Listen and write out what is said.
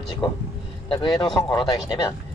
지구. 자, 그 외에도 성 걸어다니시려면.